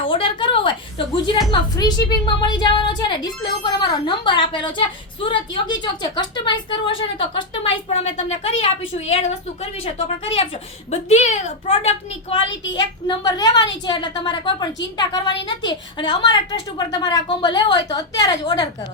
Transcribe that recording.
Order કરવો હોય તો ગુજરાતમાં ફ્રી શિપિંગમાં મળી જવાનો છે અને ડિસ્પ્લે ઉપર અમારો નંબર આપેલો છે. સુરત યોગી ચોક છે. કસ્ટમાઇઝ કરવું હશે ને તો કસ્ટમાઇઝ પણ અમે તમને કરી આપીશું. એડ વસ્તુ કરવી છે તો પણ કરી આપીશું. બધી પ્રોડક્ટની ક્વોલિટી એક નંબર રહેવાની છે, એટલે તમારે કોઈ પણ ચિંતા કરવાની નથી. અને અમારા ટ્રસ્ટ ઉપર તમારે આ કોમ્બો લેવો હોય તો અત્યારે જ ઓર્ડર કરો.